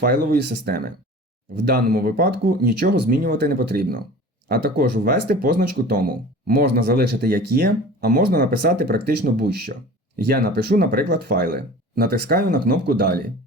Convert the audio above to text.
файлової системи. В даному випадку нічого змінювати не потрібно. А також ввести позначку тому. Можна залишити як є, а можна написати практично будь-що. Я напишу, наприклад, файли. Натискаю на кнопку "Далі".